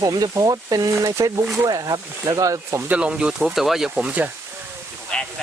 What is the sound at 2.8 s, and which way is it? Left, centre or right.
Speech, centre.